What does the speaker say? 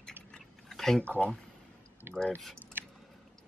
Pink one with.